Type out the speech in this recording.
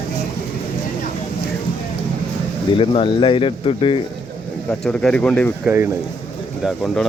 ഇതിൽ നല്ല അയിലെടുത്തിട്ട് കച്ചവടക്കാർ കൊണ്ട് വിൽക്കുകയാണ്. ഇതാ കൊണ്ടുപോകണ.